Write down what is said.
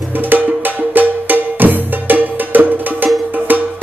(no speech)